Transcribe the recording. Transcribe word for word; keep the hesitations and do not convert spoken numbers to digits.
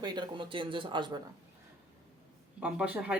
এটার কোনো চেঞ্জেস আসবে না। বাম পাশে হাই।